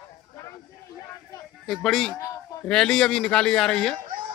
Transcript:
एक बड़ी रैली अभी निकाली जा रही है।